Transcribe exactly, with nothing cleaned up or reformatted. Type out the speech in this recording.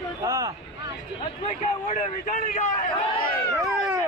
ಹಾ. ಲಕ್ಷ್ಮೀ ಓಡು ವಿಜಯನಿಗೆ.